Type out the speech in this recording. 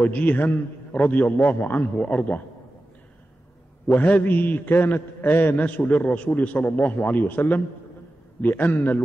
وجيها رضي الله عنه وأرضاه. وهذه كانت آنس للرسول صلى الله عليه وسلم، لأن.